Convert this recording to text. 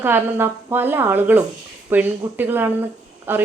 കാരണം എന്താ, പല ആളുകളും പെൺകുട്ടികളാണെന്ന്.